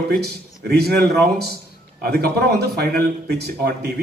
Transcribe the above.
Pitch, regional rounds, அதுக்கப்புறம் வந்து final pitch on TV.